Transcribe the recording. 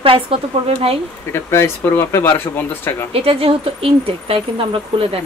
Price কত পড়বে ভাই? এটা প্রাইস পড়বে আপনার 1250 টাকা। এটা যেহেতু ইনটেক তাই কিন্তু আমরা খুলে।